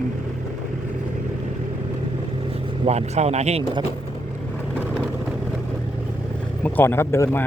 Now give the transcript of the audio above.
หว่านข้าวนาแห้งนะครับ เมื่อก่อนนะครับเดินมา